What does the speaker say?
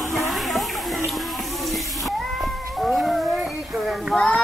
Keren banget.